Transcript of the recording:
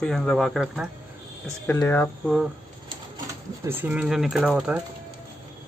तो यहाँ दबा के रखना है। इसके लिए आप इसी में जो निकला होता है।